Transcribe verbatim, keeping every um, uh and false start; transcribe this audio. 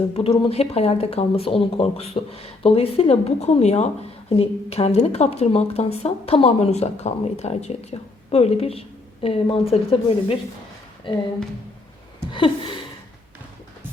Bu durumun hep hayalde kalması onun korkusu. Dolayısıyla bu konuya hani kendini kaptırmaktansa tamamen uzak kalmayı tercih ediyor. Böyle bir e, mantalite, böyle bir e,